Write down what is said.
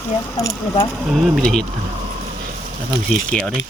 เออ มีแต่เห็ดนั่น แล้วต้องสีแก้วได้